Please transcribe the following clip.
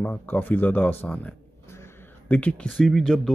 काफ़ी ज़्यादा आसान है। देखिए, किसी भी जब दो